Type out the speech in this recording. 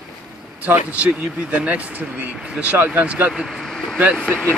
Talking shit, you be the next to leak. The shotgun's got the bets that you